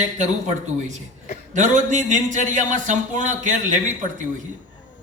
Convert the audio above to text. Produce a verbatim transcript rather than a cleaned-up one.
કરવું પડતું હોય છે. દરરોજની દિનચર્યામાં સંપૂર્ણ કેર લેવી પડતી હોય છે.